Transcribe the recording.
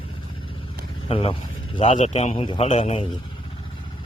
એટલે ઝાઝો ટાઈમ સુધી હળે નહીં.